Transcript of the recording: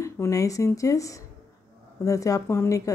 19 inches. उधर से आपको हमने